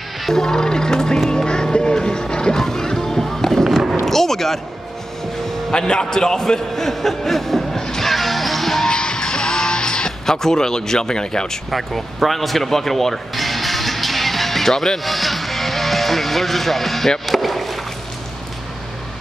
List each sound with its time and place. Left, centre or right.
0.3 s speech: centre
1.3 s music: centre
4.0 s artillery fire: centre
5.7 s a sound: centre
8.8 s music: centre
11.7 s music: centre
17.3 s rowboat: centre